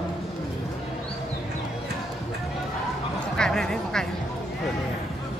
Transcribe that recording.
ไก่ไปไหนนี่ของไก่